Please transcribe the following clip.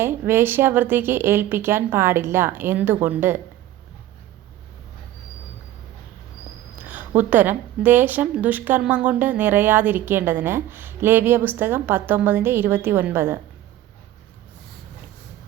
വേശ്യാവൃത്തിക്ക് ഏൽപ്പിക്കാൻ പാടില്ല. എന്തുകൊണ്ട്? ഉത്തരം: ദേശം ദുഷ്കർമ്മം കൊണ്ട് നിറയാതിരിക്കേണ്ടതിന്. ലേവ്യപുസ്തകം 19:29.